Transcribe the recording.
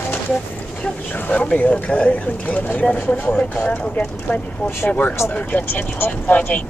She better be okay. I can't leave her before a car comes. She works there. Continue 2.8.